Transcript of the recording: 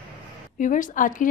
Viewers, आज की।